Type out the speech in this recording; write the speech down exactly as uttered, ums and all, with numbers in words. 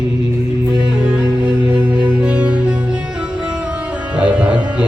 काय भाग्य.